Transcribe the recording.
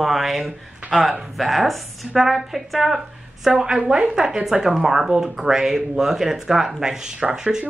Line vest that I picked up. So I like that it's like a marbled gray look and it's got nice structure to